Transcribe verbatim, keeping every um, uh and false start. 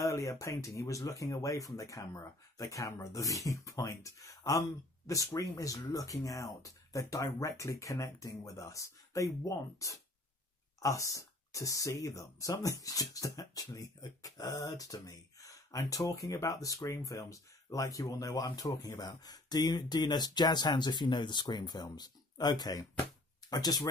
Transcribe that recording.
Earlier painting, he was looking away from the camera, the camera, the viewpoint. Um, the Scream is looking out. They're directly connecting with us. They want us to see them. Something's just actually occurred to me. I'm talking about the Scream films like you all know what I'm talking about. Do you, do you know jazz hands if you know the Scream films? Okay. I just read.